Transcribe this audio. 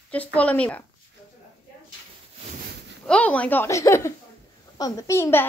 Just follow me. Oh my god. On the beanbag.